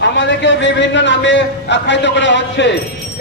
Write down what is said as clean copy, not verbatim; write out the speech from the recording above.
আমাদেরকে বিভিন্ন নামে আখ্যায়িত করা হচ্ছে।